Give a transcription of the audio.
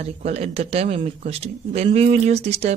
Equal at the time m equals to. When we will use this type